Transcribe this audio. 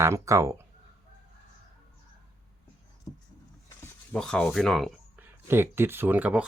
39 บ่เข้าพี่น้อง เลขติดศูนย์กับบ่